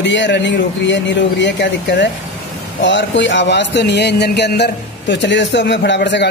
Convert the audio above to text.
रही है, रनिंग रोक रही है, नहीं रोक रही है, क्या दिक्कत है, और कोई आवाज़ तो नहीं है इंजन के अंदर। तो चलिए दोस्तों अब मैं फटाफट से गाड़ी।